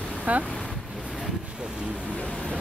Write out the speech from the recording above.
Ha?